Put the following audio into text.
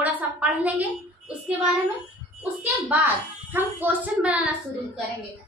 थोड़ा सा पढ़ लेंगे उसके बारे में, उसके बाद हम क्वेश्चन बनाना शुरू करेंगे।